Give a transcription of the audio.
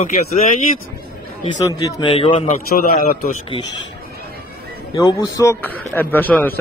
Ki ezt ennyit, viszont itt még vannak csodálatos kis jó buszok, ebben sajnos.